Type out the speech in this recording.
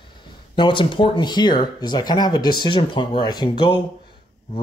Now what's important here is I kind of have a decision point where I can go